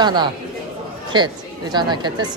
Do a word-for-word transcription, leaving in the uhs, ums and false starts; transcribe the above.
하나 cat, 의자 하나 cat.